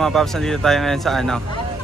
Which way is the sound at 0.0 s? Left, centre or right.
Centre.